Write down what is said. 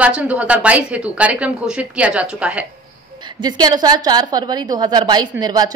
निर्वाचन 2022 हेतु कार्यक्रम घोषित किया जा चुका है, जिसके अनुसार 4 फरवरी 2022 निर्वाचन।